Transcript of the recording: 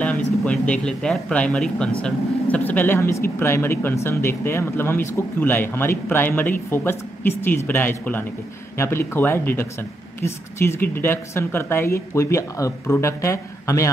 हम इसकी पॉइंट देख लेते हैं। प्राइमरी कंसर्न, सबसे पहले हम इसकी प्राइमरी कंसर्न देखते हैं, मतलब हम इसको क्यों लाए, हमारी प्राइमरी फोकस किस चीज़ पर है इसको लाने के। यहाँ पे लिखा हुआ है डिडक्शन, किस चीज़ की डिडक्शन करता है ये, कोई भी प्रोडक्ट है हमें।